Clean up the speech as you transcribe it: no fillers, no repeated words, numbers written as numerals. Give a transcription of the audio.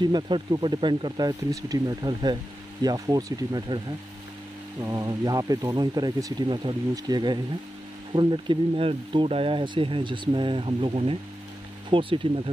Method के ऊपर depend करता है, 3 सिटी मेथड है या 4 सिटी मेथड है। यहाँ पे दोनों ही तरह के city method use किए गए हैं। 400 के भी में दो डाया ऐसे हैं जिसमें हम लोगों ने 4 सिटी मेथड।